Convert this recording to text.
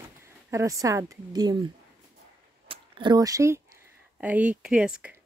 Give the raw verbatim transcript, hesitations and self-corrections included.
Răsad de roșii, ei cresc.